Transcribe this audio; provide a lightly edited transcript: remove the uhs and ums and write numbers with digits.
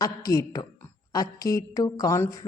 ಅಕ್ಕಿ ಹಿಟ್ಟು.